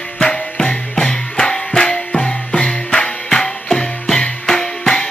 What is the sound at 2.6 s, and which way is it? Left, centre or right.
Music, left.